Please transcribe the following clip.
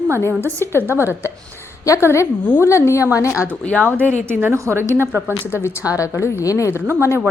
ಒಂದು ಸಿಟ್ಟಂತ ಬರುತ್ತೆ. ಯಾಕಂದರೆ ಮೂಲ ನಿಯಮನೇ ಅದು. ಯಾವುದೇ ರೀತಿಯಿಂದನೂ ಹೊರಗಿನ ಪ್ರಪಂಚದ ವಿಚಾರಗಳು ಏನೇ ಇದ್ರೂ ಮನೆ.